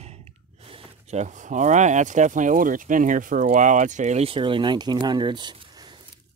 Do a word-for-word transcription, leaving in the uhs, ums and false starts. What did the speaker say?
So, all right, that's definitely older. It's been here for a while. I'd say at least early nineteen hundreds.